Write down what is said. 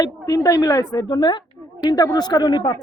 তিনটাই মিলাইছে, এর জন্য তিনটা পুরস্কার উনি পাচ্ছেন।